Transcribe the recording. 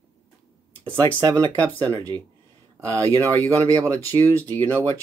It's like Seven of Cups energy. You know, are you going to be able to choose? Do you know what